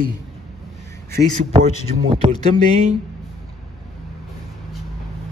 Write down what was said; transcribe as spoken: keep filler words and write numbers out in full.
Fez suporte de motor também.